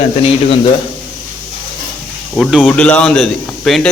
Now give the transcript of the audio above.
ఎంత నీట్గా ఉందో, వుడ్డులా ఉంది అది. పెయింట్.